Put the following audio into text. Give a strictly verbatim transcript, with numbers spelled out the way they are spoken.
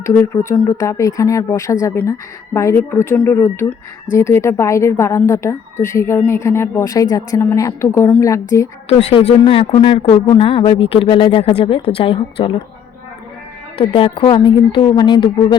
রোদ্দুরের প্রচণ্ড তাপ, এখানে আর বসা যাবে না, বাইরে প্রচণ্ড রোদ্দুর, যেহেতু এটা বাইরের বারান্দাটা, তো সেই কারণে এখানে আর বসাই যাচ্ছে না, মানে এত গরম লাগছে, তো সেই জন্য এখন আর করব না, আবার বিকেলবেলায় দেখা যাবে। তো যাই হোক চলো। তো দেখো আমি কিন্তু মানে দুপুরবেলা।